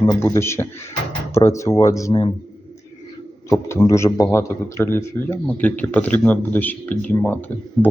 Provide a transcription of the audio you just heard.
Буде ще працювати з ним. Тобто дуже багато тут рельєфів ямок, які потрібно буде ще підіймати. Бо